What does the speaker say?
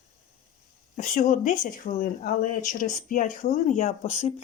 Всього 10 хвилин, але через 5 хвилин я посиплю.